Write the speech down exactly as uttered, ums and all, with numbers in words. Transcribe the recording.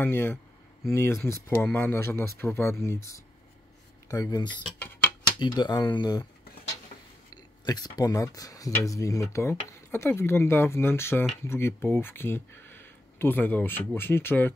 Nie jest nic połamane, żadna z prowadnic. Tak więc idealny eksponat, nazwijmy to. A tak wygląda wnętrze drugiej połówki. Tu znajdował się głośniczek.